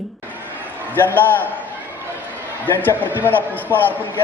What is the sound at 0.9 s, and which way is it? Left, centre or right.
Speech, left.